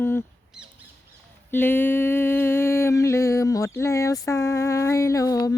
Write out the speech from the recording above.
ลืมลืมหมดแล้วสายลม